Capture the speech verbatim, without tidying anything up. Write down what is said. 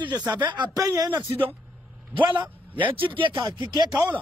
Je savais, à peine il y a un accident. Voilà, il y a un type qui est, qui, qui est K O là.